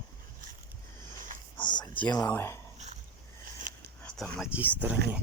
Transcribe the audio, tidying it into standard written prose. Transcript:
Заделали. Там на тій стороні.